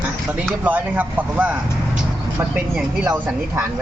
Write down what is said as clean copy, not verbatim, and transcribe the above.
ตอนนี้เรียบร้อยนะครับปรากฏว่า มันเป็นอย่างที่เราสันนิษฐานไว้